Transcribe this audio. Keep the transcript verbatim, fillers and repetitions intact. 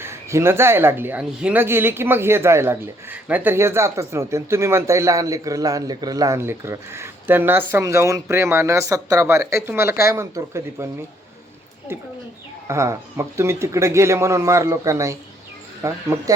हिनं जायला लागली आणि हिनं गेली की मग हे जायला लागले, नाहीतर हे जातच नव्हते. आणि तुम्ही म्हणताय लहान लेकरं, लहान लेकरं, लहान लेकरं. त्यांना समजावून प्रेमानं सतरा बार. ए, तुम्हाला काय म्हणतो कधी पण मी? हां, मग तुम्ही तिकडे गेले म्हणून मारलो का नाही? हां, मग त्या.